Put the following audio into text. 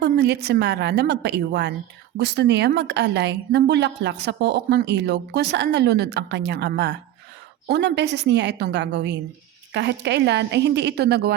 Pumilit si Mara na magpaiwan. Gusto niya mag-alay ng bulaklak sa pook ng ilog kung saan nalunod ang kanyang ama. Unang beses niya itong gagawin. Kahit kailan ay hindi ito nagawa.